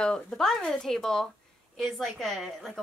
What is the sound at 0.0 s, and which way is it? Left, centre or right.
A woman's voice, centre.